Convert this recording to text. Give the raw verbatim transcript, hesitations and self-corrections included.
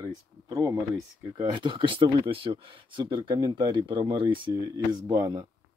Рысь. Про Марысь, какая только что вытащил супер комментарий про Марыси из бана.